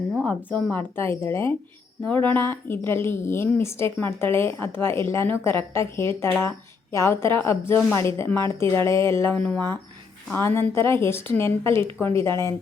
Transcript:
Observe ಮಾಡ್ತಾ ಇದ್ದಾಳೆ. ನೋಡೋಣ, ಇದರಲ್ಲಿ ಏನು ಮಿಸ್ಟೇಕ್ ಮಾಡ್ತಾಳೆ ಅಥವಾ ಎಲ್ಲನೂ ಕರೆಕ್ಟಾಗಿ ಹೇಳ್ತಾಳಾ, ಯಾವ ಥರ ಅಬ್ಸರ್ವ್ ಮಾಡ್ತಿದ್ದಾಳೆ ಎಲ್ಲವನ್ನೂ, ಆನಂತರ ಎಷ್ಟು ನೆನಪಲ್ಲಿ ಇಟ್ಕೊಂಡಿದ್ದಾಳೆ ಅಂತ.